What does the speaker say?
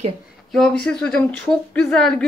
Ya bir şey söyleyeceğim. Çok güzel.